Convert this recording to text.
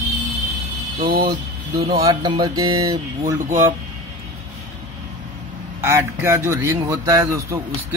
तो दोनों 8 नंबर के बोल्ट को आप 8 का जो रिंग होता है दोस्तों उसके